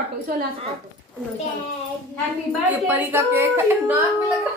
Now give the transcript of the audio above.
इस वाले हाथ से काटो। हैप्पी बर्थडे परी का केक है, नाक में लग।